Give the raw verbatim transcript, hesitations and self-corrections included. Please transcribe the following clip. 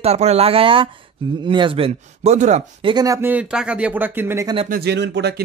তারপরে লাগায়া নিয়ে আসবেন। বন্ধুরা, এখানে আপনি টাকা দিয়ে প্রোডাক্ট কিনবেন, এখানে আপনি জেনুইন প্রোডাক্ট।